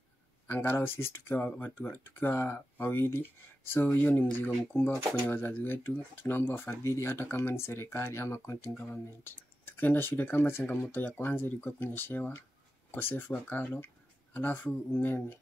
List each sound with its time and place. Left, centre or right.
0.5 s speech: left
8.7 s speech: left